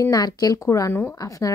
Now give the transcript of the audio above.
নারকেল কুড়ানো। আপনারা।